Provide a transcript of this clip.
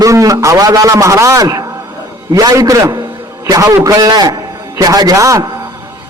आवाज आला, महाराज या इकडं, चहा उकळलाय, चहा घ्या.